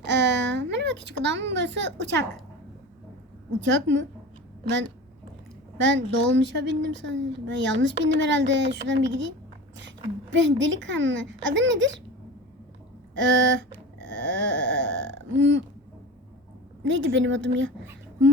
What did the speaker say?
Merhaba küçük adam. Burası uçak. Uçak mı? Ben dolmuşa bindim sanıyordum. Ben yanlış bindim herhalde. Şuradan bir gideyim. Ben delikanlı. Adın nedir? Neydi benim adım ya?